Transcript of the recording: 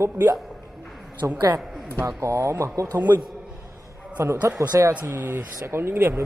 Cốp điện, chống kẹt và có mở cốp thông minh. Phần nội thất của xe thì sẽ có những điểm.